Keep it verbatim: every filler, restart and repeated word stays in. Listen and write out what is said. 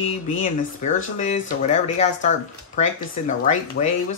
Being the spiritualist or whatever. They gotta start practicing the right way. What's